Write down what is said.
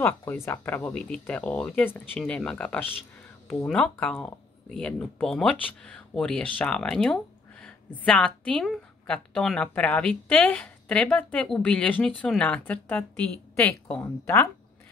A koji zapravo vidite ovdje, znači nema ga baš puno, kao jednu pomoć u rješavanju. Zatim, kad to napravite, trebate u bilježnicu nacrtati T konta.